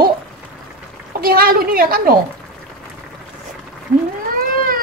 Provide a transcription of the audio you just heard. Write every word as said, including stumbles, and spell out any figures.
Pag ihalo nyo yan, ano? Mm.